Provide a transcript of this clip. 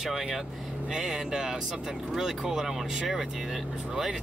Showing up, and something really cool that I want to share with you that was related.